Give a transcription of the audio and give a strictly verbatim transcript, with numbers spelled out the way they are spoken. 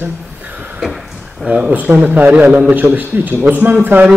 Osmanlı tarihi alanında çalıştığı için Osmanlı tarihi.